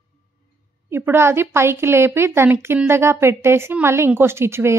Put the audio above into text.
ఇప్పుడు అది పైకి లేపి దాని కిందగా పెట్టేసి మళ్ళీ ఇంకో స్టిచ్ వేయాలి.